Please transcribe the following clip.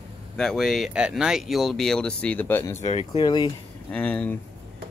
That way at night you'll be able to see the buttons very clearly and